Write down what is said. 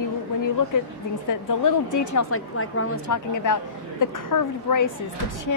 When you look at things, the little details like Ron was talking about, the curved braces, the